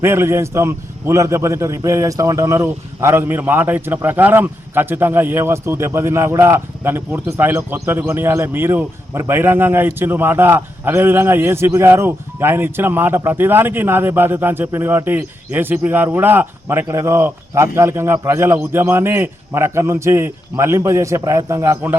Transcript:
రిపేర్లు చేయిస్తాం, కూలర్ దెబ్బతింటే రిపేర్ చేస్తామంటున్నారు. ఆ రోజు మీరు మాట ఇచ్చిన ప్రకారం ఖచ్చితంగా ఏ వస్తువు దెబ్బతిన్నా కూడా దాన్ని పూర్తి స్థాయిలో కొత్తది కొనియాలి. మీరు మరి బహిరంగంగా ఇచ్చిన మాట. అదేవిధంగా ఏసీపీ గారు ఆయన ఇచ్చిన మాట ప్రతిదానికి నాదే బాధ్యత అని చెప్పింది కాబట్టి ఏసీపీ గారు కూడా మరి ఇక్కడ ఏదో తాత్కాలికంగా ప్రజల ఉద్యమాన్ని మరి అక్కడి నుంచి మళ్లింపజేసే ప్రయత్నం కాకుండా.